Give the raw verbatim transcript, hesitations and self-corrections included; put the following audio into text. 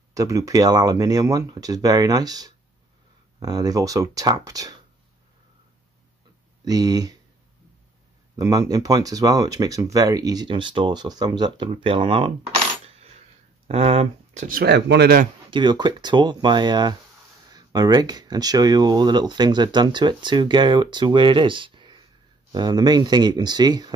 W P L aluminium one, which is very nice. Uh, they've also tapped the, the mounting points as well, which makes them very easy to install. So thumbs up W P L on that one. Um, so just I wanted to give you a quick tour of my, uh, my rig and show you all the little things I've done to it to get it to where it is. Um, the main thing you can see,